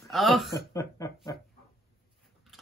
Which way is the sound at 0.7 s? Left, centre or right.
Centre.